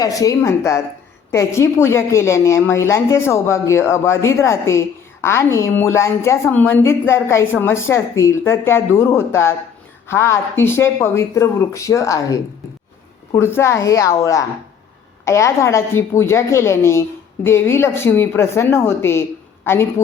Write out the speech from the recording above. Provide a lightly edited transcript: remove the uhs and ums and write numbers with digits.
असेही म्हणतात. त्याची पूजा केल्याने महिलांचे सौभाग्य अबाधित राहते आणि मुलांच्या संबंधित जर काही समस्या असतील तर त्या दूर होतात. हा अतिशय पवित्र वृक्ष आहे. पुढचा आहे आवळा. या झाडाची पूजा केल्याने देवी लक्ष्मी प्रसन्न होते आणि.